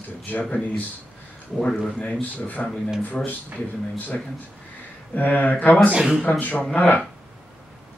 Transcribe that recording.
The Japanese order of names, so family name first, given name second. Kawase, who comes from Nara.